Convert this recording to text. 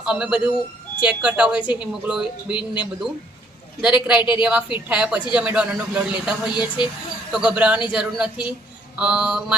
અમે બધું ચેક કરતા હોઈએ છીએ, હિમોગ્લોબિન ને બધું. દરેક ક્રાઇટેરિયામાં ફિટ થયા પછી જ અમે ડોનરનું બ્લડ લેતા હોઈએ છીએ, તો ગભરાવાની જરૂર નથી.